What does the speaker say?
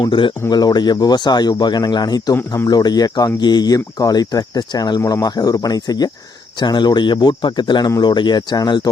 3 உங்களுடைய விவசாய உபகரணங்கள் அனைத்தும் நம்மளுடைய காங்கேயம் காலை டிராக்டர் சேனல் மூலமாக விற்பனை செய்ய சேனலுடைய போர்ட் பக்கத்தில் நம்மளுடைய சேனல்.